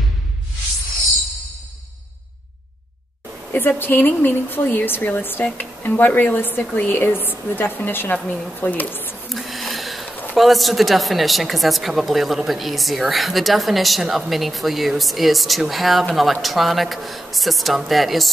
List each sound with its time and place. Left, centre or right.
3.5 s speech: left
8.2 s a woman's voice: centre
8.5 s speech: left
9.3 s a sound: centre
10.0 s a sound: left
10.3 s a woman's voice: centre